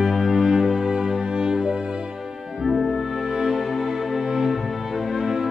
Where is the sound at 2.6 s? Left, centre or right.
Centre.